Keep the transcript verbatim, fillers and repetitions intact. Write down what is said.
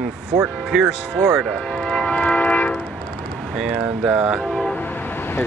Fort Pierce, Florida. And uh, as